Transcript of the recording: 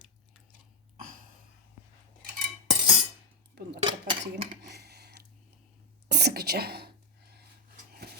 Bunu da kapatayım. Sıkıca.